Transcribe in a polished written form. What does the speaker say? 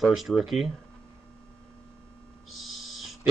First rookie.